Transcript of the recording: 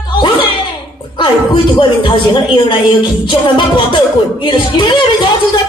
爱飞伫我面头前，摇来摇去，从来捌跋倒过。伊就是伫你面头前。